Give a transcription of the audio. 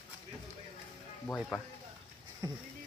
Buhay pa.